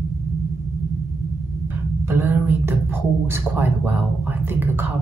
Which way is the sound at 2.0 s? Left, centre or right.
Centre.